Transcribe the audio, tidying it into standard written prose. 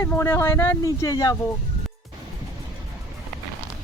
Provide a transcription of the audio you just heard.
মনে হয় না নিচে যাব।